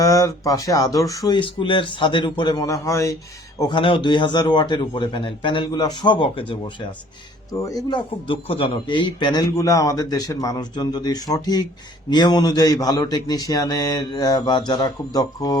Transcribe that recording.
পাশে আদর্শ স্কুলের ছাদের উপরে মনে হয় ওখানেও 2000 ওয়াটের উপরে প্যানেলগুলো সব অকেজে বসে আছে। তো এগুলা খুব দুঃখজনক। এই প্যানেলগুলা আমাদের দেশের মানুষজন যদি সঠিক নিয়ম অনুযায়ী ভালো টেকনিশিয়ানের বা যারা খুব দক্ষ